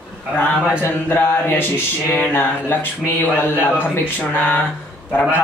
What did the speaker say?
रामचन्द्रार्य शिष्येण लक्ष्मीवल्लभभिक्षुणा।